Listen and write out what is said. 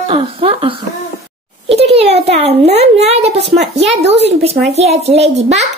Ага. Итак, ребята, нам надо посмотреть. Я должен посмотреть Леди Баг.